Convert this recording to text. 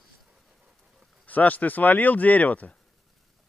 Саш, ты свалил дерево-то?